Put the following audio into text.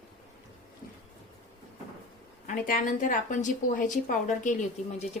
आणि त्यानंतर आपण जी पोह्याची पावडर केली होती, म्हणजे जे